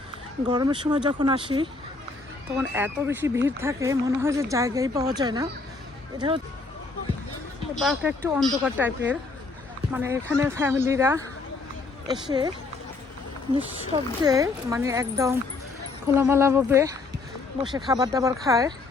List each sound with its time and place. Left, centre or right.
0.4 s speech: centre
7.8 s speech: centre
13.9 s speech: centre